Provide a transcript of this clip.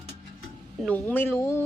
หนูไม่รู้